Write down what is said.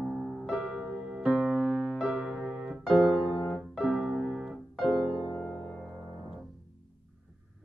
(no speech)